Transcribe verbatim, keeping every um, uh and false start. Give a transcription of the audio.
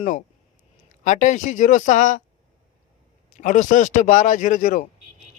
अठ्ठ्याऐंशी झिरो सहा अडुसष्ट बारा झिरो झिरो.